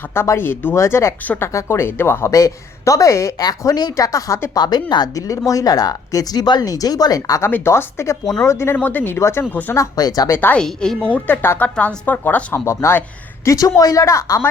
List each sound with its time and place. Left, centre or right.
0.1 s speech: left
2.3 s speech: left
3.6 s speech: left
4.5 s speech: left
5.5 s speech: left
7.4 s speech: left
9.7 s speech: left
10.2 s speech: left
10.5 s a woman's voice: centre
11.3 s speech: left
12.5 s speech: left